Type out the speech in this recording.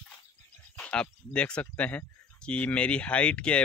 आप देख सकते हैं कि मेरी हाइट के।